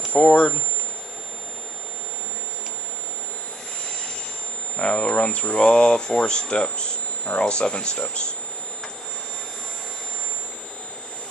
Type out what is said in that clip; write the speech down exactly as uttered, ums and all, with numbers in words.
Forward. Now we'll run through all four steps, or all seven steps.